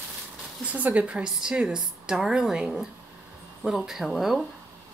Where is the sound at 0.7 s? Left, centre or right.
Centre.